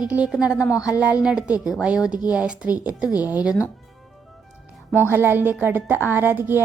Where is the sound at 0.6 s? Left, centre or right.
Left.